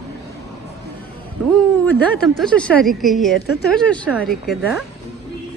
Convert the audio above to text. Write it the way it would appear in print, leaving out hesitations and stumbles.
О, да, там теж шарики є, тут теж шарики, да?